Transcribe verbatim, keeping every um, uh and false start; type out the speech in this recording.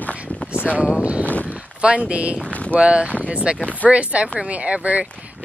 So, fun day. Well, it's like the first time for me ever.